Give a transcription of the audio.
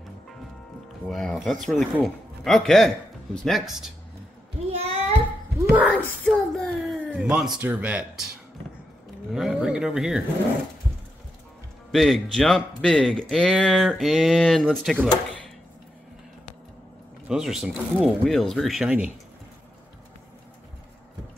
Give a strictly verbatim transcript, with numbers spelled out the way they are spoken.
Wow, that's really cool. Okay, who's next? We have Monster Vet. Monster Vet. All right, bring it over here. Big jump, big air, and let's take a look. Those are some cool wheels, very shiny.